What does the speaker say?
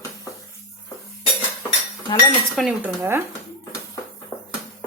நல்லா மிக்ஸ் பண்ணி விட்ருங்க.